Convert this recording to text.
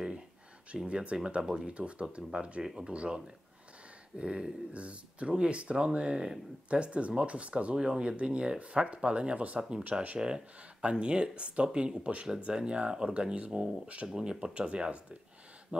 Czy im więcej metabolitów, to tym bardziej odurzony. Z drugiej strony testy z moczu wskazują jedynie fakt palenia w ostatnim czasie, a nie stopień upośledzenia organizmu, szczególnie podczas jazdy. No,